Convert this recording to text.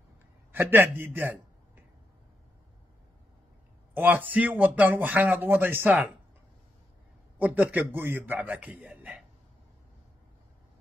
Haddaad diiddaan oo aad sii waddaan waxaanaad wadaysaan, war dadka go'yo bacbaa ka yaalla.